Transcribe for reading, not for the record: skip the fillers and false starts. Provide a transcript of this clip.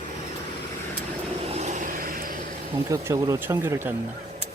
본격적으로 청귤을 땁니다.